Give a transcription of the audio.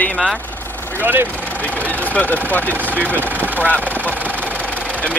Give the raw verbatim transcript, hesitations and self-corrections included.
D-Mac. We got him. You just put the fucking stupid crap.